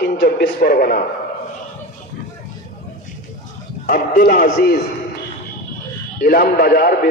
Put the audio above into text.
Dakhin 24 Pargana. Abdul Aziz, Ilam Bazar.